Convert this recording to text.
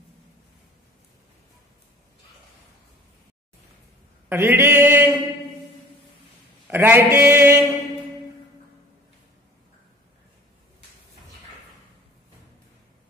Reading, writing.